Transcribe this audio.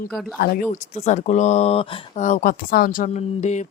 కార్డులు, అలాగే ఉచిత సరుకులు కొత్త సంవత్సరం నుండి.